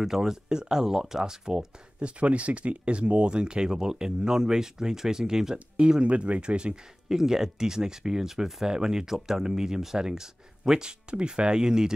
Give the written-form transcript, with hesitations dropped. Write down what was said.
$100 is a lot to ask for. This 2060 is more than capable in non-ray tracing games, and even with ray tracing, you can get a decent experience with when you drop down to medium settings, which, to be fair, you need.